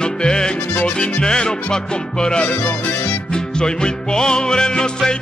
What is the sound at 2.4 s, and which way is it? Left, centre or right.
Speech, left.